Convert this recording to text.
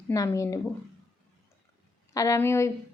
নামিয়ে নেব। আর আমি ওই